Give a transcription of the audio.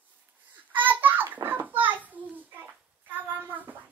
А так опасненько. Вам опасненько.